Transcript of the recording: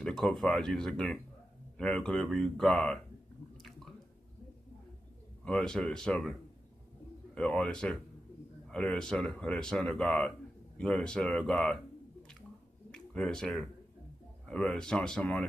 They crucify Jesus again. They could be God. I said 7. All they say, the Son of God. You are the Son of God. They say, I read somebody.